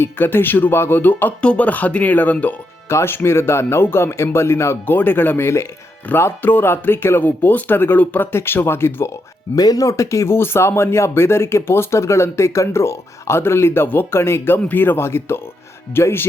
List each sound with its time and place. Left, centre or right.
0.0 s speech: left
1.4 s speech: left
2.9 s speech: left
4.9 s speech: left
9.6 s speech: left
9.9 s speech: left
10.3 s speech: left